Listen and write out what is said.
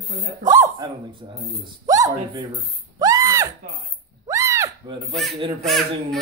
For that purpose. I don't think so. I think it was party favor. That's what I thought. But a bunch of enterprising.